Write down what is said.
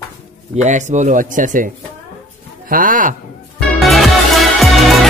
Yes बोलो अच्छा से। हाँ।